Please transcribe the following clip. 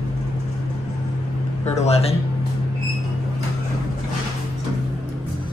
Road 11.